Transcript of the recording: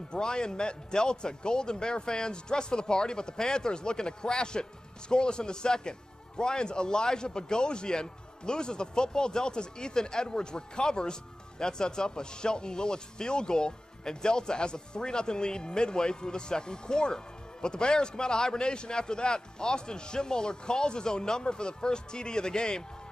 Bryan met Delta. Golden Bear fans dressed for the party, but the Panthers looking to crash it. Scoreless in the second. Bryan's Elijah Bogosian loses the football. Delta's Ethan Edwards recovers. That sets up a Shelton Lilich field goal, and Delta has a 3-0 lead midway through the second quarter. But the Bears come out of hibernation after that. Austin Schimmoller calls his own number for the first TD of the game.